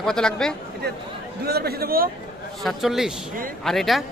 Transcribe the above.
কত লাগবে? 2000 বেশি দেবো। 47। আর এটা?